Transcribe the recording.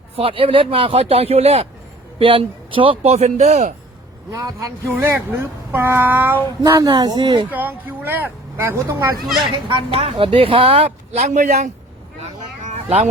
ฟอร์ดเอเวอเรสต์มาขอจองคิวแรก เปลี่ยนโช้ค Profender มาทันคิวแรกหรือเปล่า นั่นน่ะสิ ผมให้จองคิวแรก แต่คุณต้องมาคิวแรกให้ทันนะ สวัสดีครับ ล้างมือยัง ล้าง